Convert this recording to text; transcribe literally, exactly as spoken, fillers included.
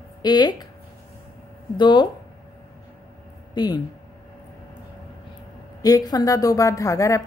एक, दो, तीन, एक फंदा दो बार धागा रैप।